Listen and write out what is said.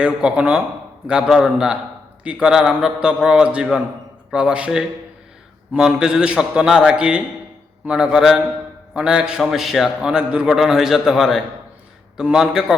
কেউ কখনো ঘাবড়াবেন না। কি করার, আমরা তো প্রবাস জীবন, প্রবাসে মনকে যদি শক্ত না রাখি, মনে করেন অনেক সমস্যা, অনেক দুর্ঘটনা হয়ে যেতে পারে। তো মনকে।